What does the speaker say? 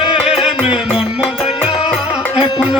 প্রেমে মন মজাইয়া। এখন।